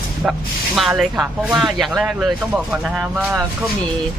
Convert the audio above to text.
แบบมาเลยค่ะ เพราะว่าอย่างแรกเลยต้องบอกก่อนนะคะว่าเขามี